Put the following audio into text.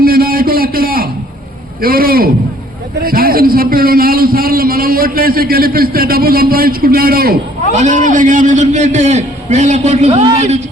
నాయకులు అక్కడ ఎవరు శాసనసభ్యుడు 4 సార్లు మనం ఓట్లేసి గెలిపిస్తే డబ్బు సంపాదించుకున్నాడు. అదేవిధంగా మిథున్ రెడ్డి వేల కోట్లు సంపాదించుకున్నాడు.